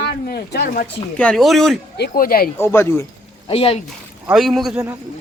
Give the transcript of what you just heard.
ચાર મચ્છી. ક્યાં રહી? ઓરી ઓરી. એક જ આવી. ઓ બાજુ હે. અહીં આવી ગઈ. આવી ગઈ મુકેશભાઈ.